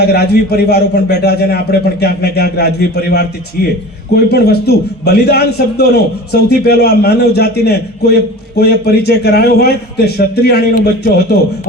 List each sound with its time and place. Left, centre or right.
0.0 s a man's voice: left